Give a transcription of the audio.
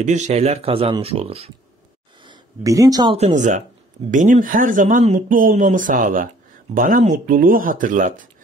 Bir şeyler kazanmış olur. Bilinçaltınıza benim her zaman mutlu olmamı sağla, bana mutluluğu hatırlat.